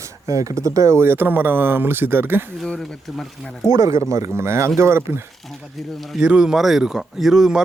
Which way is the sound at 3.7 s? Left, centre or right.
Right.